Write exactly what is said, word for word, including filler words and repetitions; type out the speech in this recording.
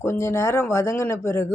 கொஞ்ச நேரம் வதங்கின பிறகு.